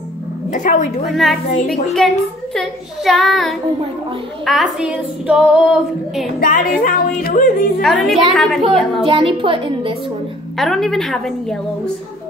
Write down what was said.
That's how we do it. Night begins to shine. Oh my god. I see the stove and that is how we do it these I don't even have any yellow. Danny put in this one. I don't even have any yellows.